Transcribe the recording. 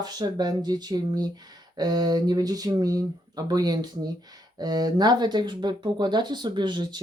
Zawsze będziecie mi, nie będziecie mi obojętni. Nawet jak już poukładacie sobie życie,